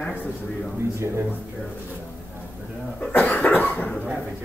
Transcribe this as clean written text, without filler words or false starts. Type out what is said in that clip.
Taxes read on this. Yeah.